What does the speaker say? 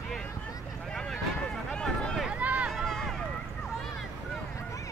Salgamos equipo, salgamos azules.